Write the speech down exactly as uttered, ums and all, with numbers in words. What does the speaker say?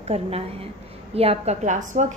करना है। ये आपका क्लास वर्क।